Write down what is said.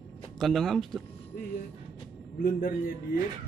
Kandang hamster. Iya. Blundernya dia.